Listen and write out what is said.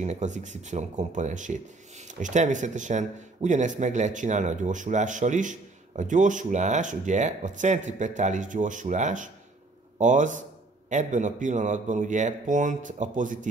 Az XY komponensét. És természetesen ugyanezt meg lehet csinálni a gyorsulással is. A gyorsulás, ugye, a centripetális gyorsulás az ebben a pillanatban ugye pont a pozitív